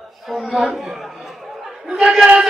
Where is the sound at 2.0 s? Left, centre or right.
Centre.